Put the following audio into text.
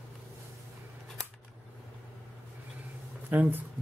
And